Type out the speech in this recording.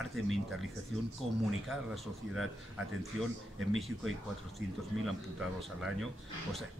De mentalización, comunicar a la sociedad, atención, en México hay 400.000 amputados al año, o sea,